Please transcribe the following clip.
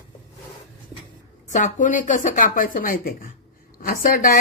चाकूने कसं कापायचं माहितीये का? असं.